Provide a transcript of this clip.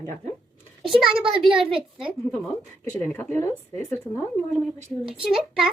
Geldim. Şimdi anne bana bir yardım etsin. Tamam. Köşelerini katlıyoruz ve sırtından yuvarlamaya başlıyoruz. Şimdi ben.